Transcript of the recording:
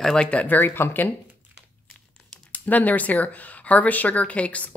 I like that. Very pumpkin. Then there's here Harvest Sugar Cakes,